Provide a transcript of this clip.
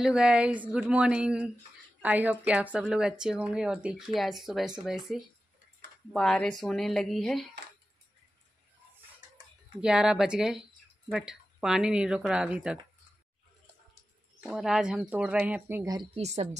Hello guys, good morning. I hope कि आप सब लोग अच्छे होंगे। और देखिए आज सुबह सुबह से बारिश होने लगी है, 11 बज गए, बट पानी नहीं रुक रहा अभी तक। और आज हम तोड़ रहे हैं अपने घर की सब्जी।